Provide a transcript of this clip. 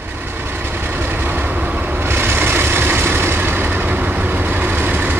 (no speech)